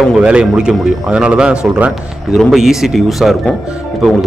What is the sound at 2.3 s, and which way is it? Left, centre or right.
Speech, centre.